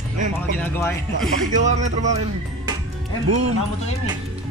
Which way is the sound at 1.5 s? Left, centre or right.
Centre.